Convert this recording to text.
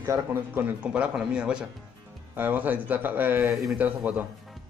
Cara comparada con la mía, guacha. A ver, vamos a intentar imitar esa foto.